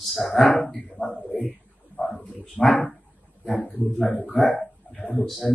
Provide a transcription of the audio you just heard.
Sekarang dijabat oleh Pak Dr. Yusman yang kebetulan juga adalah dosen.